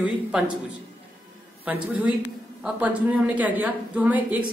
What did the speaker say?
हुई पंचभुज, पंचभुज हुई। अब पंचभुज में हमने क्या किया, जो हमें एक